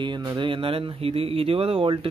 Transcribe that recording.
ചെയ്യുന്നത്. എന്നാലും ഇത് 20 വോൾട്ടിൽ.